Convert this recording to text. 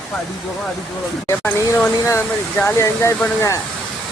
எப்பா நீங்களும் வந்தீங்கன்னா அந்த மாதிரி ஜாலியாக என்ஜாய் பண்ணுங்க.